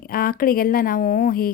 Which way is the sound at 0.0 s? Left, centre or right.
Left.